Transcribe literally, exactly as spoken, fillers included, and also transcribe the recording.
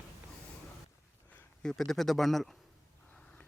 ఇవి పెద్ద పెద్ద బండలు.